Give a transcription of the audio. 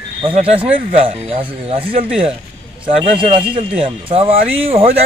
बस टैक्स नहीं देता है, यहाँ से रांची चलती है, साहिबगंज से रांची चलती है। हम सवारी हो जाए।